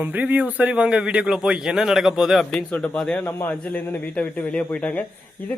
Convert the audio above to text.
Review. சரி வாங்க வீடியோக்குள்ள போய் என்ன நடக்க போகுது அப்படின்னு சொல்லிட்டு பார்த்தீங்கன்னா, நம்ம அஞ்சலிருந்து வீட்டை விட்டு வெளியே போயிட்டாங்க. இது.